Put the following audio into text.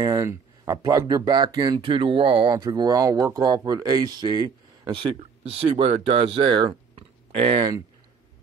And I plugged her back into the wall. I figured, well, I'll work off with AC and see what it does there. And